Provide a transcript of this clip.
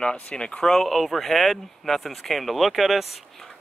Not seen a crow overhead. Nothing's came to look at us.